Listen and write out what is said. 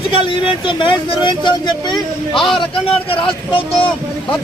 Physical events match నిర్వహించాలని చెప్పి ఆ రకంగా రాష్ట్ర ప్రభుత్వం.